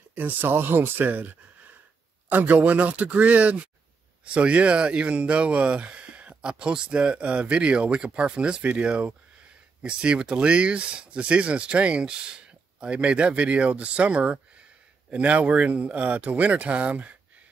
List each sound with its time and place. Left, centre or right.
0.1 s speech: right